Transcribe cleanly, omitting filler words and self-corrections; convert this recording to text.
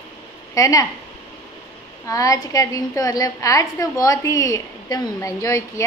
है ना। आज का दिन तो मतलब आज तो बहुत ही एकदम एंजॉय किया।